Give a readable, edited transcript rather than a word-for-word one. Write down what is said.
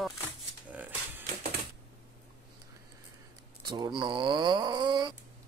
Turn on.